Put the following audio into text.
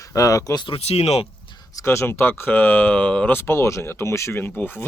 Конструкційну, скажімо так, розположення, тому що він був.